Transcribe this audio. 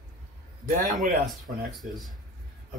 Then what it asks for next is a